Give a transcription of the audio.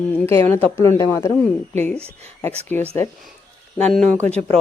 ఇంకా ఏమైనా తప్పులు ఉంటే మాత్రం please excuse that. నన్ను కొంచెం.